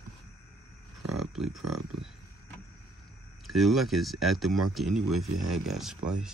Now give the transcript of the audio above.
Probably. Cause it look like it's aftermarket anyway if it had got spliced.